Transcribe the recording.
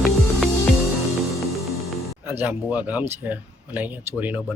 આ જાંબુઆ ગામ છે અને અહીંયા ચોરીનો બનાવ.